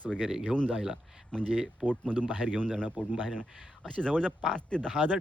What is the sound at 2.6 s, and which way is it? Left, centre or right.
Speech, centre.